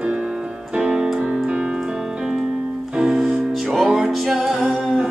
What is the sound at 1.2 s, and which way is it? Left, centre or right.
Piano, right.